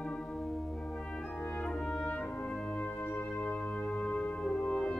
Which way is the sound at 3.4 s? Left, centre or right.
Centre.